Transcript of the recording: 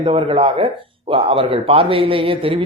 அவர்கள் பார்வையிலேயே.